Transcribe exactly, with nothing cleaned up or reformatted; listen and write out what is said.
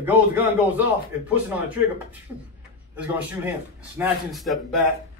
The gun goes off and pushing on the trigger, it's gonna shoot him. Snatching, stepping back.